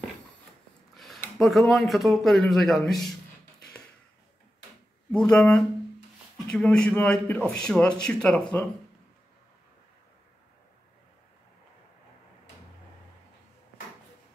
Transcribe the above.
Bakalım hangi kataloglar elimize gelmiş. Burada hemen 2013 yılına ait bir afişi var. Çift taraflı.